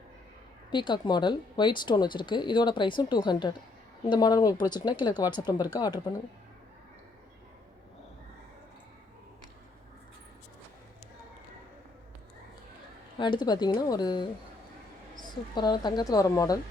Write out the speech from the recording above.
Peacock model, white stone வச்சுருக்கு. இதோட ப்ரைஸும் 200. இந்த மாடல் உங்களுக்கு பிடிச்சிருக்குன்னா கீழே இருக்க வாட்ஸ்அப் நம்பருக்கு ஆர்டர் பண்ணுங்கள். அடுத்து பார்த்தீங்கன்னா ஒரு சூப்பரான தங்கத்தில் வர மாடல்.